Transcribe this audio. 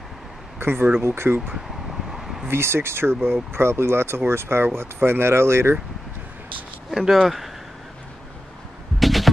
Convertible coupe. V6 turbo, probably lots of horsepower. We'll have to find that out later. And.